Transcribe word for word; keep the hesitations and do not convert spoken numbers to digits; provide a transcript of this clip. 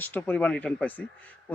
পরিমাণ রিটার্ন পাইছি।